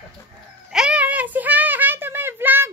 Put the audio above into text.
Eh, say hi, hi to my vlog.